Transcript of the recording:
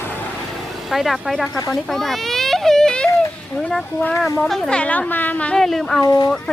ไฟดับไฟดับค่ะ ตอนนี้ไฟดับ อุ้ยน่ากลัว มองไม่เห็นอะไร สงสัยเรามามั้ง แม่ลืมเอาไฟ